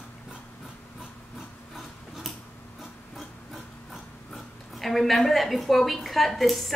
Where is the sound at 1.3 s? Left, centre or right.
Centre.